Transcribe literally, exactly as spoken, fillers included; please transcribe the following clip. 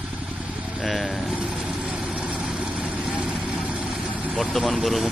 বর্তমান বড়।